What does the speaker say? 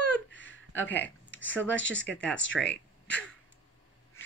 Okay, so let's just get that straight.